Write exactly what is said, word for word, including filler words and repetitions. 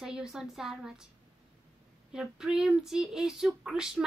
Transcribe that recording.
यो संसारमा चाहिँ, र प्रेम चाहिँ येशू ख्रीष्टमा।